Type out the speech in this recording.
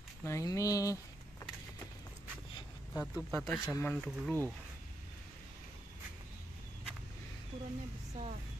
Nah, ini batu bata zaman dulu. Ukurannya besar.